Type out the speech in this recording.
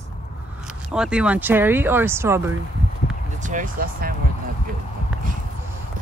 What do you want, cherry or strawberry? The cherries last time were not good.